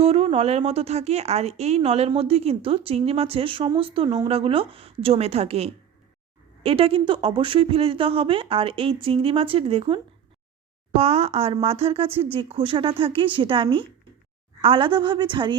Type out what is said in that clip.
সরু নলের মতো থাকে, আর এই নলের মধ্যে কিন্তু চিংড়ি মাছের সমস্ত নোংরাগুলো জমে থাকে। এটা কিন্তু অবশ্যই ফেলে দিতে হবে। আর এই চিংড়ি মাছের দেখুন পা আর মাথার কাছে যে খোসাটা থাকে সেটা আমি আলাদাভাবে ছাড়িয়ে।